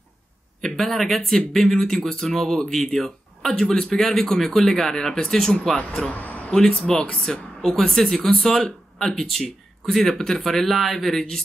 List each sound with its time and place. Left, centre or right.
0.6 s speech: centre
6.0 s speech: left
6.5 s speech: centre